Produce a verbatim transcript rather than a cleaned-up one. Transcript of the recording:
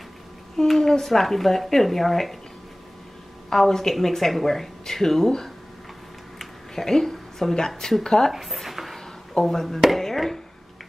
A little sloppy, but it'll be all right. I always get mixed everywhere. Two. Okay, so we got two cups over there.